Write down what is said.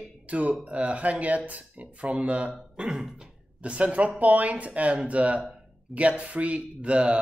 To hang it from the central point and get free the